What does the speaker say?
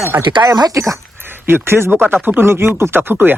आणि ते काय आहे माहिती का, एक फेसबुकाचा फोटो आणि एक युट्यूबचा फोटो या.